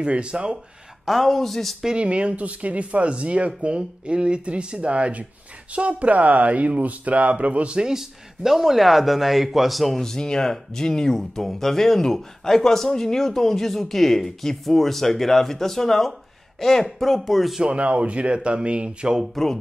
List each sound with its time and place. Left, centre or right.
0.0 s speech: right
1.0 s speech: centre
1.9 s speech: right
7.7 s speech: centre
10.0 s speech: centre
17.7 s speech: right
19.3 s speech: centre